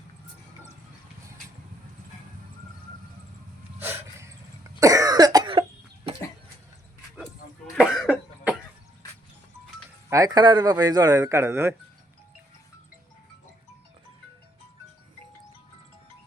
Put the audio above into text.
काय खरं रे बाबा, हे जोडायचं काढायचं होय.